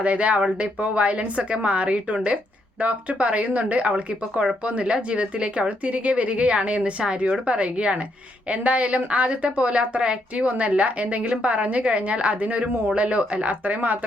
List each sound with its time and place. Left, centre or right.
0.0 s speech: right